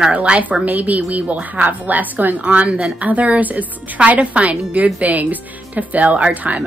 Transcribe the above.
Our life where maybe we will have less going on than others, is try to find good things to fill our time.